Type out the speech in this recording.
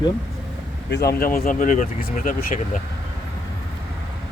Biz amcamızdan böyle gördük İzmir'de bu şekilde.